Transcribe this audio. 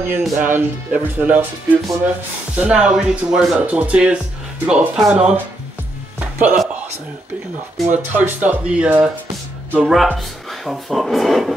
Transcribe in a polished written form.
Onions and everything else is beautiful there. So now we need to worry about the tortillas. We've got a pan on. Put that, oh, it's not even big enough. We want to toast up the wraps. I'm fucked.